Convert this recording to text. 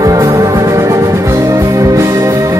(no speech)